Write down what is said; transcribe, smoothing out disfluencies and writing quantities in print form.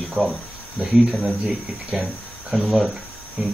Call the heat energy it can convert.